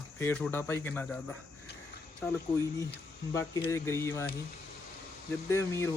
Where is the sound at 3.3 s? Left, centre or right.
Centre.